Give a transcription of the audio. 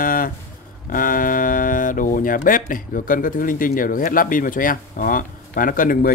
đồ nhà bếp này, rồi cân các thứ linh tinh đều được hết, lắp pin vào cho em. Đó, và nó cân được 10.